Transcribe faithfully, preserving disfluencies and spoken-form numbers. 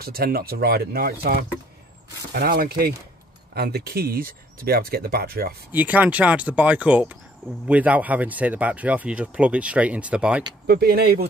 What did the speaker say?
I tend not to ride at night time. An Allen key and the keys to be able to get the battery off. You can charge the bike up without having to take the battery off. You just plug it straight into the bike. But being able